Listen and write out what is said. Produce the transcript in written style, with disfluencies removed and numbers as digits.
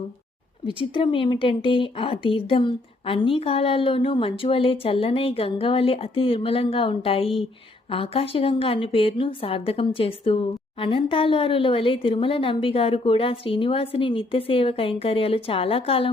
విచిత్రం ఏమిటంటే ఆ తీర్థం అన్ని కాలాల్లోనూ మంచువలే చల్లనై గంగవలే అతి నిర్మలంగా ఉంటాయి. ఆకాశగంగ అనే పేరును సార్థకం చేస్తూ. అనంతాళ్వారుల వలె తిరుమల నంబిగారు కూడా శ్రీనివాసుని నిత్య సేవ కైంకర్యాలు చాలా కాలం.